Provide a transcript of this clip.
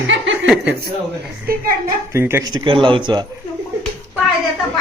पिंक्याक sticker लावचो. पाय देता.